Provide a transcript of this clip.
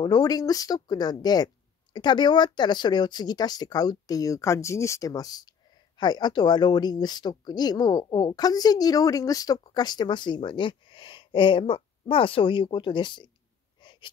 ローリングストックなんで、食べ終わったらそれを継ぎ足して買うっていう感じにしてます。はい。あとはローリングストックに、もう完全にローリングストック化してます、今ね。まあそういうことです。